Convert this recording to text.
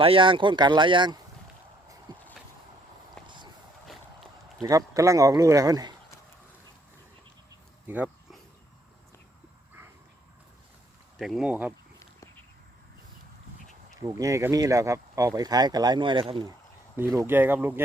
หลายอย่าง โครงการหลายอย่าง นี่ครับ กำลังออกลูกแล้วครับนี่ นี่ครับ แตงโมครับ ลูกใหญ่ก็มีแล้วครับ เอาไปขายก็หลายหน่วยแล้วครับนี่ นี่ลูกใหญ่ครับ ลูกใหญ่